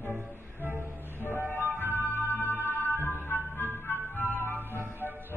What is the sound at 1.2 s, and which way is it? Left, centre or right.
Music, left.